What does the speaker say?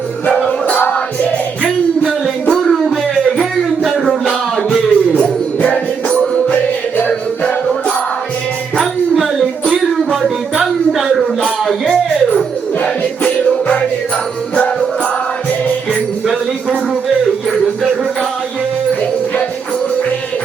எங்களின் குருவே எழுந்தருளாயே. தங்களின் திருவடி தந்தருளாயே. எங்களின் குருவே எழுந்தருளாயே.